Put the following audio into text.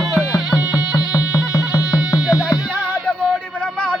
கோடி பிரம்மாண்ட.